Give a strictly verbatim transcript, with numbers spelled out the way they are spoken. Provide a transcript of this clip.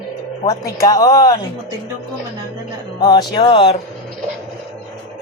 What ni kaon? Mo tindog ko managa na ro. Oh, sure.